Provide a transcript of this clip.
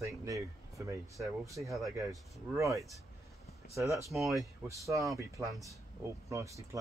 New for me, so we'll see how that goes. Right, so that's my wasabi plant all nicely planted.